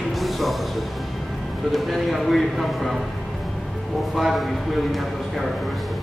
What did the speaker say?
Police officers. So depending on where you come from, all five of you clearly have those characteristics.